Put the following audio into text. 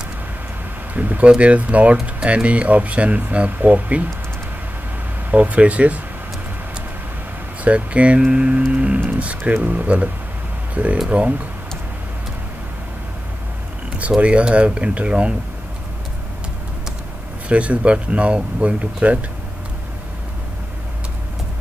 Because there is not any option copy of phrases. Second script wrong, sorry, I have entered wrong phrases, but now going to correct.